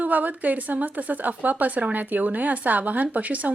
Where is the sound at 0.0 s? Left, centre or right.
Right.